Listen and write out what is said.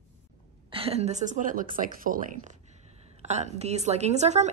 And this is what it looks like full length. These leggings are from